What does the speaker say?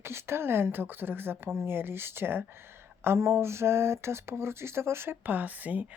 Jakieś talenty, o których zapomnieliście, a może czas powrócić do waszej pasji.